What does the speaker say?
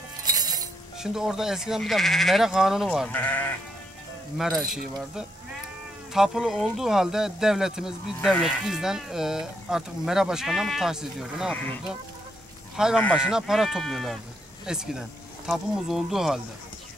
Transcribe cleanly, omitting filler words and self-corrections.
Şimdi orada eskiden bir de mera Kanunu vardı. Mera şeyi vardı. Tapulu olduğu halde devletimiz, bir devlet bizden artık mera başkanına mı tahsis ediyordu? Ne yapıyordu? Hayvan başına para topluyorlardı eskiden. Tapumuz olduğu halde.